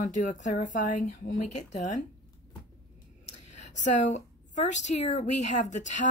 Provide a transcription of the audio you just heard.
I'll do a clarifying when we get done. So first here we have the